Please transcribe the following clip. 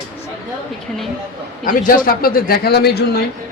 এখানে আমি জাস্ট আপনাদের দেখালাম এই জন্যই।